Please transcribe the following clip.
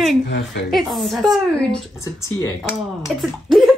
Perfect. It's spode. It's a tea egg. Oh. It's a